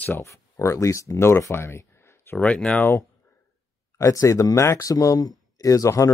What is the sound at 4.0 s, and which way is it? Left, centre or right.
Speech, left.